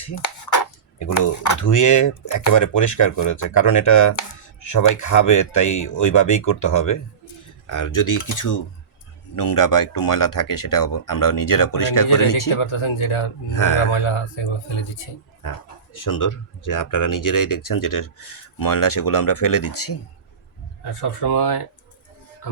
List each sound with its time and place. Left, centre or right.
0.2 s chopping: left
1.0 s speech: left
12.5 s speech: left
13.5 s speech: left
13.9 s speech: left
15.4 s speech: left
21.0 s speech: left